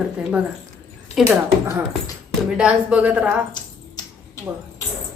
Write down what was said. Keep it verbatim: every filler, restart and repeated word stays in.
करते बघा. इधर आओ. हां, तुम्ही डान्स बघत राहा. बघ.